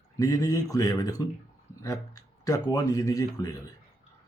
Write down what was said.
নিজে নিজেই খুলে যাবে। দেখুন, একটা কোয়া নিজে নিজেই খুলে যাবে।